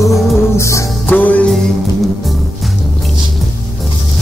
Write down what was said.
Морской.